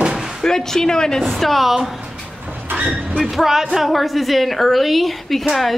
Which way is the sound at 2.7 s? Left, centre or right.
Right.